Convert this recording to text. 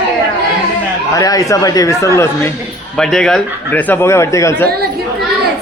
अरे, आईचा बर्थडे विसरलोच मी. Birthday girl dress up हो गया बर्थडे गर्लचं.